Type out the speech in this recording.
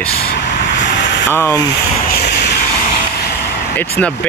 It's an